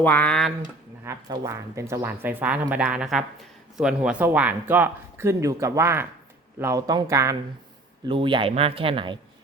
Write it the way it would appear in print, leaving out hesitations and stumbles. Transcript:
ว่านนะครับ สว่านเป็นสว่านไฟฟ้าธรรมดานะครับ ส่วนหัวสว่านก็ขึ้นอยู่กับว่า เราต้องการ รูใหญ่มากแค่ไหน